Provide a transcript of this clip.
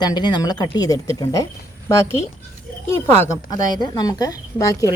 തണ്ടിനെ നമ്മൾ കട്ട് ചെയ്തെടുത്തിട്ടുണ്ട്. ബാക്കി ഈ ഭാഗം, അതായത് നമുക്ക് ബാക്കിയുള്ള